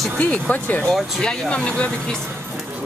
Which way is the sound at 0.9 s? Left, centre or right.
Centre.